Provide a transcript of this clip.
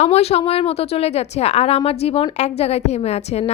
সময় সময়ের মতো চলে যাচ্ছে আর আমার জীবন এক জায়গায় থেমে আছে। না।